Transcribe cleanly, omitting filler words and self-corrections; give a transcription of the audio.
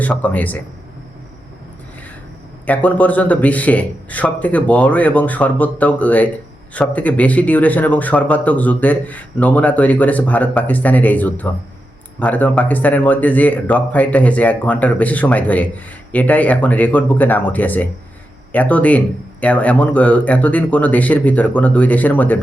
সক্ষম হয়েছে। এখন পর্যন্ত বিশ্বে সবথেকে বড় এবং সর্বাত্মক, সবথেকে বেশি ডিউরেশন এবং সর্বাত্মক যুদ্ধের নমুনা তৈরি করেছে ভারত পাকিস্তানের এই যুদ্ধ। ভারত এবং পাকিস্তানের মধ্যে যে ডগ ফাইটটা হয়েছে 1 ঘন্টার বেশি সময় ধরে, এটাই এখন রেকর্ড বুকে নাম উঠিয়েছে। এতদিন কোনো দেশের ভিতরে, কোনো দুই দেশের মধ্যে।